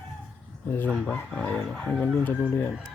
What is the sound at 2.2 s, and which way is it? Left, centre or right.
Speech, left.